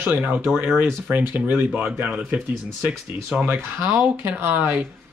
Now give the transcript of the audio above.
In outdoor areas, the frames can really bog down in the 50s and 60s. So I'm like, how can I